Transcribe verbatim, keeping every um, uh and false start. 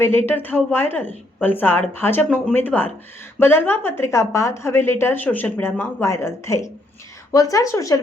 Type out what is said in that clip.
Letter થયો viral. Valsad ભાજપનો ઉમેદવાર બદલવા પત્રિકા બાદ હવે લેટર સોશિયલ મીડિયામાં વાયરલ થઈ. વલસાડ સોશિયલ.